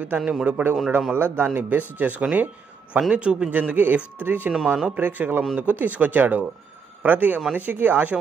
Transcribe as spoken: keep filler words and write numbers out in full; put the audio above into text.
జీవితాన్ని ముడిపడి ఉండడం వల్ల దాన్ని బేస్ చేసుకుని ఫన్నీ చూపించేందుకు ఎఫ్ త్రీ సినిమాను ప్రేక్షకుల ముందుకు తీసుకొచ్చాడు. ప్రతి మనిషికి ఆశ.